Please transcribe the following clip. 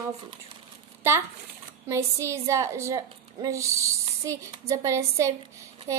O vídeo, tá? Mas se desaparecer,